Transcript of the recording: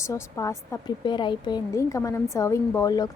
Sauce pasta prepare అయిపోయింది. ఇంకా మనం సర్వింగ్ బౌల్లోకి.